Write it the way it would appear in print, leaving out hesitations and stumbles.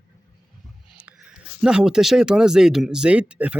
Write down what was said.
Nahvu teşeytane Zeydun. Zeyd.